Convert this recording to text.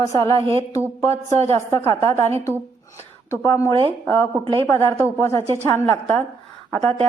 उपवासाला हे तूपच जास्त खातात आणि तुपामुळे कुठलेही पदार्थ उपवासाचे छान लागतात. आता त्या.